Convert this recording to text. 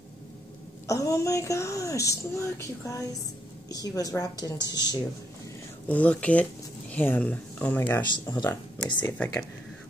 Oh my gosh, look, you guys. He was wrapped in tissue. Look at him. Oh my gosh, hold on. Let me see if I can.